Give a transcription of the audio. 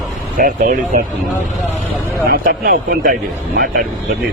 Sir, ತಗೊಳ್ಳಿ sir. ನಾವು ತಪ್ಪನ್ನ ಒಪ್ಕೊಂತಾ ಇದ್ದೀವಿ, ಮಾತಾಡ್ಬಿಟ್ಟು ಬನ್ನಿ.